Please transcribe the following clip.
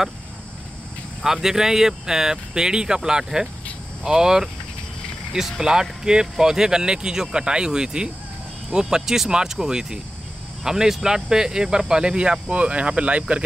आप देख रहे हैं ये पेड़ी का प्लाट है और इस प्लाट के पौधे गन्ने की जो कटाई हुई थी वो 25 मार्च को हुई थी। हमने इस प्लाट पे एक बार पहले भी आपको यहाँ पे लाइव करके।